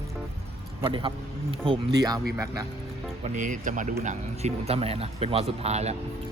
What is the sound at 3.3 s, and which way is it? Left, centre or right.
Speech, right.